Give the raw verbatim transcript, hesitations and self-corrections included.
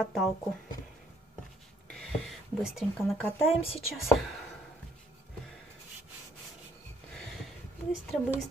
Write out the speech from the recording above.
Каталку. Быстренько накатаем сейчас. Быстро, быстро.